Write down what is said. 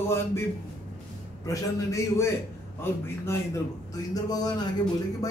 भगवान भी प्रसन्न नहीं हुए और ना इंद्र, तो इंद्र भगवान आगे बोले कि भाई।